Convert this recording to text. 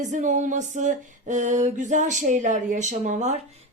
Olması, güzel şeyler yaşama var.